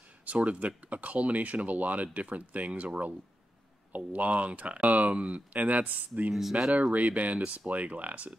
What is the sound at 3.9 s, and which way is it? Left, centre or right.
Speech, right.